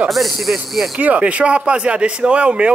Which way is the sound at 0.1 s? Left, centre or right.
Centre.